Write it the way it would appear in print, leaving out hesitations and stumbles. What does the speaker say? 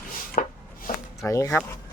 ใส่นี้ครับ